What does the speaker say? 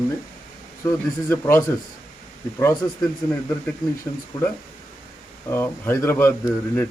So this is a process. ఈ process తెలిసిన ఇద్దరు టెక్నీషియన్స్ కూడా హైదరాబాద్ రిలేటెడ్.